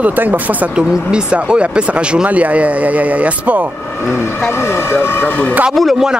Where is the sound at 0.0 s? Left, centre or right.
Right.